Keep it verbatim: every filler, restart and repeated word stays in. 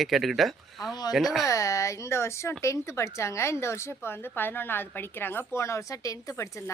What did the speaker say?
கேட்டுக்கிட்டு அவங்க வந்து இந்த வருஷம் டென்த்து படிச்சாங்க. இந்த வருஷம் இப்போ வந்து பதினொன்றாவது படிக்கிறாங்க. போன வருஷம் டென்த்து படிச்சிருந்தாங்க.